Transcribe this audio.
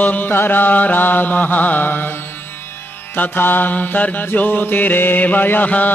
अन्तरारामः तथान्तर्ज्योतिरेव यः।